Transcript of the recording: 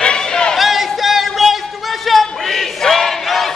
They say raise tuition. We say no.